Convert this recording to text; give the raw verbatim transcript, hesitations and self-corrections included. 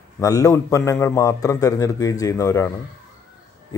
നല്ല ഉൽപ്പന്നങ്ങൾ മാത്രം തിരഞ്ഞെടുക്കുകയും ചെയ്യുന്നവരാണ്.